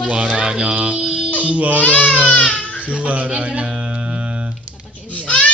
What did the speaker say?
Suaranya, suaranya, suaranya. Iya.